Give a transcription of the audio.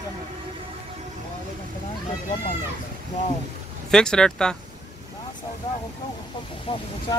فکس ریټ تا.